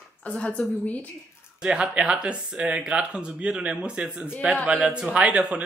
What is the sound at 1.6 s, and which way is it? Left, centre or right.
A man's voice, centre.